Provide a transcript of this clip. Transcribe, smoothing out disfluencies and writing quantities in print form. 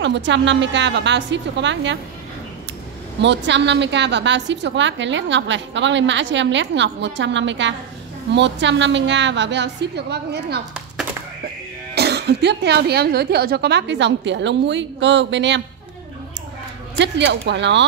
Là 150k và bao ship cho các bác nhé. 150k và bao ship cho các bác cái led ngọc này. Các bác lên mã cho em led ngọc 150k. 150k và bao ship cho các bác led ngọc. Tiếp theo thì em giới thiệu cho các bác cái dòng tỉa lông mũi cơ bên em. Chất liệu của nó.